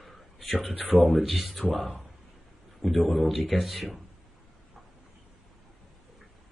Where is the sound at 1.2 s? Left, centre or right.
Centre.